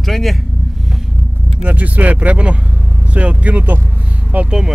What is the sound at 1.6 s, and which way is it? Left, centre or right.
Speech, right.